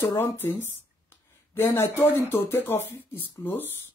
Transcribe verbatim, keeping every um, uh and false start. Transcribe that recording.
To run things. Then I told him to take off his clothes.